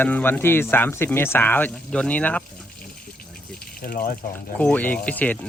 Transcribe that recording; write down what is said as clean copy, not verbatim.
วันที่ 30 เมษายนนี้นะครับ จะ102เดือน คู่เอกพิเศษ